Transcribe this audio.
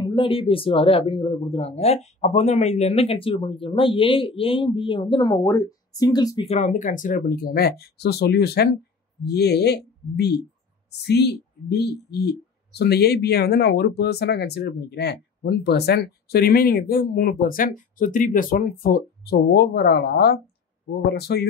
முன்னாடியே பேசுவார் அப்படிங்கிறத கொடுத்துருக்காங்க. அப்போ வந்து நம்ம இதில் என்ன கன்சிடர் பண்ணிக்கணும்னா ஏயும் பியும் வந்து நம்ம ஒரு சிங்கிள் ஸ்பீக்கராக வந்து consider பண்ணிக்கோமே. So solution A B C D E. So இந்த ஏபியை வந்து நான் ஒரு பர்சனாக கன்சிடர் பண்ணிக்கிறேன், one person. So remaining இருக்குது மூணு person. So 3 + 1 4. So ஓவராலாக ஸோ.